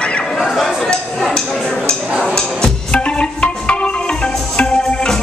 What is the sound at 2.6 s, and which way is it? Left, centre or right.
Music, left.